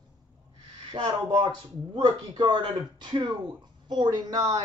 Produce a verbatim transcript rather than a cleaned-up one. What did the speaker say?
Shadow Box rookie card out of two forty-nine.